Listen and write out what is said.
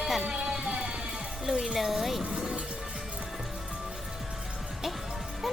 กัน ลุยเลย เอ๊ะ